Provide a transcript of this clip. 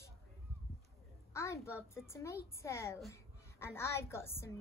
I'm Bob the Tomato, and I've got some